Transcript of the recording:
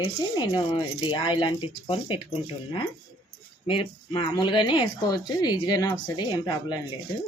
వేసి నేను ఇది ఆయిల్ అంటించుకొని పెట్టుకుంటున్నా. మీరు మామూలుగానే వేసుకోవచ్చు, ఈజీగానే వస్తుంది, ఏం ప్రాబ్లం లేదు.